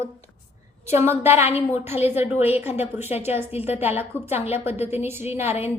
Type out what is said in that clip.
चमकदार आणि मोठाले जर डोळे एखाद्या पुरुषाचे असतील तर त्याला खूप चांगल्या पद्धतीने श्रीनारायण.